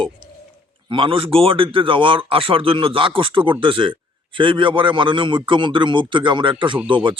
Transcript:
মানুষ গুয়াহাটিতে যাওয়ার আসার জন্য যা কষ্ট করতেছে, সেই ব্যাপারে মাননীয় মুখ্যমন্ত্রীর মুখ থেকে আমরা একটা শব্দ পাচ্ছি।